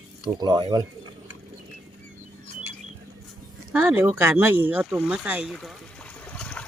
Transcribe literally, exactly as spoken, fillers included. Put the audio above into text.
ลูกหน่อยมัน ถ้าได้โอกาสมาอีกเอาตุ่มมาใส่อยู่ดอก